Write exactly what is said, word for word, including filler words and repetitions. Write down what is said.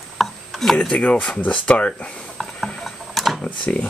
Get it to go from the start. Let's see.